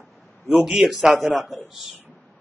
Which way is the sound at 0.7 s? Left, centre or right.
Centre.